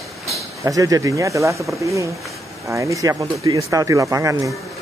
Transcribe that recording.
Hasil jadinya adalah seperti ini. Nah, ini siap untuk diinstal di lapangan nih.